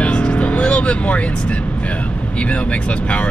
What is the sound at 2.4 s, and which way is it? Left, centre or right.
Speech, left.